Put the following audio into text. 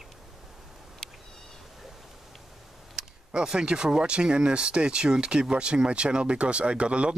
Well, thank you for watching, and stay tuned, keep watching my channel, because I got a lot